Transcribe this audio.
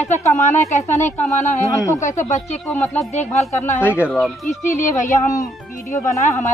कैसा कमाना है, कैसा नहीं कमाना है, हमको कैसे बच्चे को मतलब देखभाल करना है। सही कह रहे हो आप। इसीलिए भैया हम वीडियो बनाए हमारे।